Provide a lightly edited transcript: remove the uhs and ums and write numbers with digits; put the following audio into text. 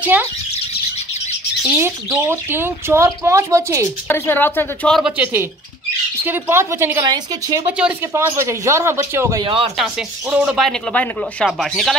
1 2 3 4 5 बच्चे। और इसमें रात में तो 4 बच्चे थे, इसके भी 5 बच्चे निकल आए, इसके 6 बच्चे और इसके 5 बच्चे, 11 बच्चे हो गए यार। यहाँ से उड़ो उड़ो, बाहर निकलो बाहर निकलो, शाबाश निकल।